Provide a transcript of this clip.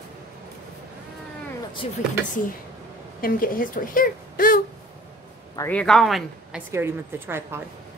Let's see if we can see him get his toy. Here, Boo! Where are you going? I scared him with the tripod.